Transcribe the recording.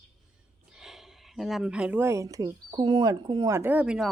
ให้ร่ำให้รวย ถืกคู่งวดคู่งวดเด้อพี่น้อง